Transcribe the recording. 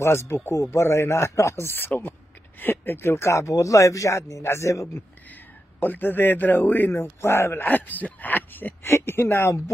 Beaucoup برا ينعم الصبح القعبة والله فجعتني نحسبك، قلت هذا دراوين القعب العفش. نعم.